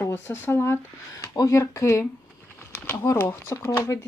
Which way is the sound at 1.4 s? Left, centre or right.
Left.